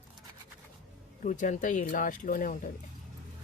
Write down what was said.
రుచి అంతా ఈ లాస్ట్లోనే ఉంటుంది.